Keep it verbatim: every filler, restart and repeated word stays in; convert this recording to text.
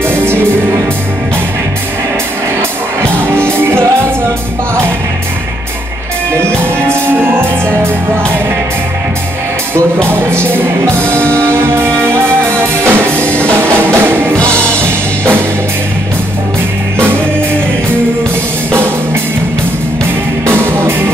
ที่ หากฉันเพ้อทำไป และลืมที่หัวใจใคร โปรดบอกกับฉันมา ลืออยู่